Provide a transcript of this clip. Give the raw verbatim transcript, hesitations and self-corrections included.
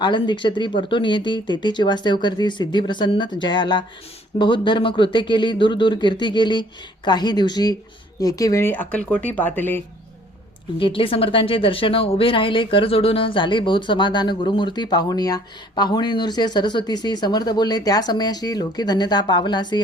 आळंदी क्षेत्री परतून येती, तेथेची वास्तव्य करती सिद्धी प्रसन्न जयाला. बहुत धर्म कृत्य केली, दूर दूर कीर्ती केली. काही दिवशी एके वेळी अक्कलकोटी पातले. घेतले समर्थांचे दर्शन, उभे राहिले कर जोडून, झाले बहुत समाधान गुरुमूर्ती पाहुणिया. पाहुणी नृसिंह सरस्वतीसी समर्थ बोलले त्या समयाशी, लोकी धन्यता पावलासी.